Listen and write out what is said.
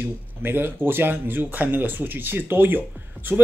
录，每个国家你就看那个数据，其实都有，除非。